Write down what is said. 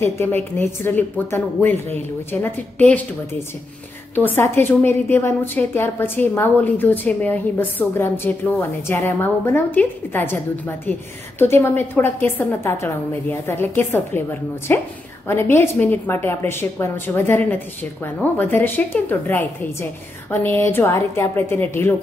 તેમાં એક નેચરલી પોતાનું ઓઇલ રહેલું હોય છે, એનાથી ટેસ્ટ વધે છે, તો સાથે જ ઉમેરી દેવાનું છે. ત્યાર પછી માવો લીધો છે મેં અહીં 200 ગ્રામ જેટલો, અને જ્યારે આ માવો બનાવતી હતી ને તાજા દૂધમાંથી, તો તેમાં મેં થોડા કેસરના તાતણા ઉમેર્યા હતા, એટલે કેસર ફ્લેવરનો છે. અને 2 જ મિનિટ માટે આપણે શેકવાનો છે, વધારે નથી શેકવાનો. વધારે શેકીએ તો ડ્રાય થઈ જાય. અને જો આ રીતે આપણે તેને ઢીલો